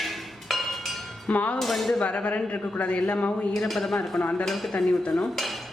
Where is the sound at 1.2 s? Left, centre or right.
Left.